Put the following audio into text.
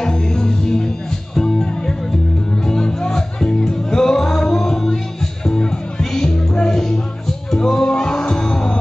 You see. No, I won't be afraid. No, I